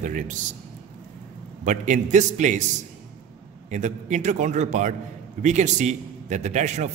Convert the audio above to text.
The ribs. But in this place, in the interchondral part, we can see that the direction of